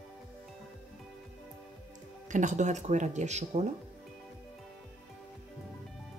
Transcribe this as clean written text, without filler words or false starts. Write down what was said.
كناخذوا هاد الكويرات ديال الشوكولا.